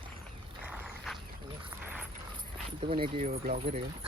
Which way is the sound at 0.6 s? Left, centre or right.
Centre.